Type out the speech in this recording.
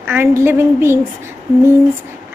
And living beings means.